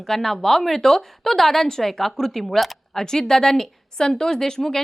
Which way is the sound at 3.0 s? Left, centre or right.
Centre.